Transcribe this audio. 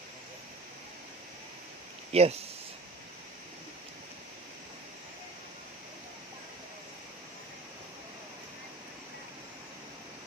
Yes.